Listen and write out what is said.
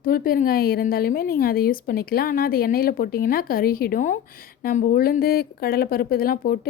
தூள் பெருங்காயம் இருந்தாலுமே நீங்கள் அதை யூஸ் பண்ணிக்கலாம். ஆனால் அது எண்ணெயில் போட்டிங்கன்னா கருகிடும். நம்ம உளுந்து கடலைப்பருப்பு இதெல்லாம் போட்டு.